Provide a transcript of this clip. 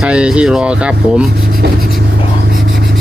ใครที่รอครับผม